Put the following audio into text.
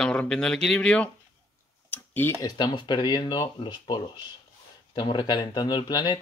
Estamos rompiendo el equilibrio y estamos perdiendo los polos. Estamos recalentando el planeta.